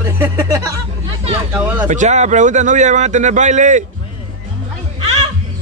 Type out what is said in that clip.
Muchacha, pregunta novia, ¿van a tener baile?